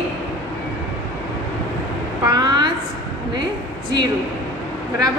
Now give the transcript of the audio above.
5 અને 0, બરાબર.